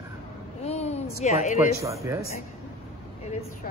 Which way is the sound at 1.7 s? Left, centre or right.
Centre.